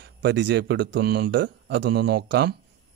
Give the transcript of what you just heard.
പരിചയപ്പെടുത്തുന്നുണ്ട്. അതൊന്ന് നോക്കാം.